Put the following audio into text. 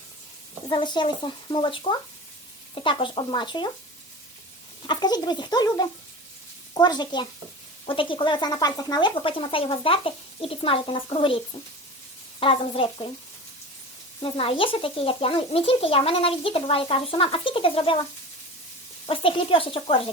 Залишилося молочко. Це також обмачую. А скажіть, друзі, хто любить коржики? Отакі, коли оце на пальцях налипло, потім оце його здерти і підсмажити на сковорідці разом з рибкою. Не знаю, є ще такі, як я. Ну, не тільки я, в мене навіть діти буває кажуть, що мам, а скільки ти зробила ось цих ліпьошечок коржиків?